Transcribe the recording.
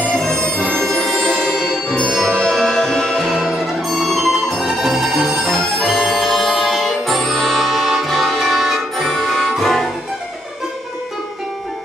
(no speech)